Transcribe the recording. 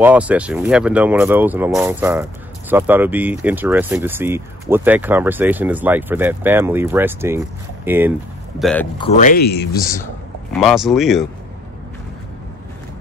Wall session. We haven't done one of those in a long time. So I thought it'd be interesting to see what that conversation is like for that family resting in the Graves Mausoleum.